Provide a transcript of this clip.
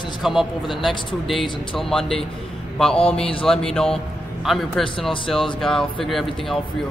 Come up over the next 2 days until Monday, by all means, let me know. I'm your personal sales guy. I'll figure everything out for you.